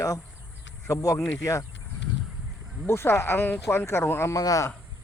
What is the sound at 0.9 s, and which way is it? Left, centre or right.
Speech, left.